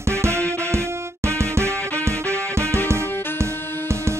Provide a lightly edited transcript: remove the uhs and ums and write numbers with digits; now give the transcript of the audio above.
(no speech)